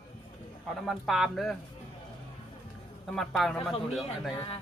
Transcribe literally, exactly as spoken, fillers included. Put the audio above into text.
เอาน้ำมันปาล์มเด้อ น้ำมันปาล์มน้ำมันถั่วเหลืองอันไหน